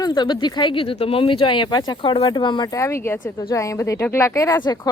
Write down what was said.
તો બધી ખાઈ ગયું હતું. તો મમ્મી જો અહીંયા પાછા ખડ વાઢવા માટે આવી ગયા છે. તો જો અહીંયા બધે ઢગલા કર્યા છે.